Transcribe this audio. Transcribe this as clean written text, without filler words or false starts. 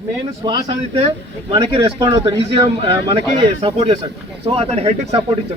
Main శ్వాస అందితే మనకి రెస్పాండ్ అవుతారు ఈజీగా, మనకి సపోర్ట్ చేస్తారు. సో అతని హెడ్కి సపోర్ట్ ఇచ్చారు.